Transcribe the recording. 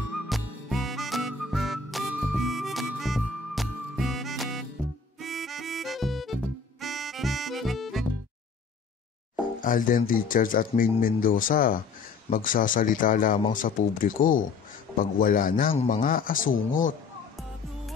Alden Richards at Maine Mendoza magsasalita lamang sa publiko pag wala ng mga asungot.